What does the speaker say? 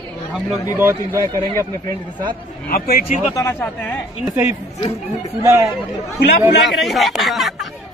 हम लोग भी बहुत इंजॉय करेंगे अपने फ्रेंड के साथ। आपको एक चीज बताना चाहते हैं, ऐसे ही फूला, मतलब खुला खुला के रहिए।